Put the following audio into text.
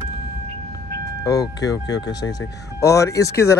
Okay okay okay, सही सही। और इसकी ज़रा।